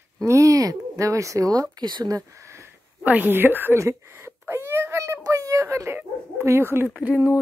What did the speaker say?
Нет, давай свои лапки сюда. Поехали. Поехали, поехали. Поехали в перенос.